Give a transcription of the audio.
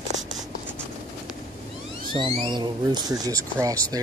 Saw my little rooster just cross there.